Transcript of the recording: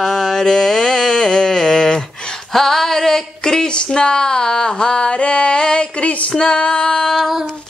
Hare, Hare Krishna, Hare Krishna.